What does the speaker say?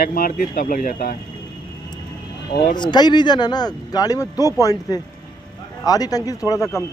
मारती है तब लग जाता है। और कई रीजन है ना, गाड़ी में 2 पॉइंट थे, आधी टंकी से थोड़ा सा कम।